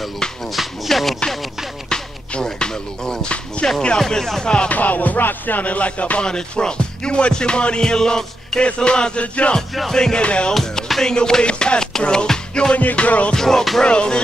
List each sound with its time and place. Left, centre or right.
0.6 s speech: centre
1.9 s music: centre
4.0 s music: centre
4.6 s music: left
6.2 s music: centre
9.8 s music: centre
10.5 s music: centre
12.7 s music: left
13.3 s music: centre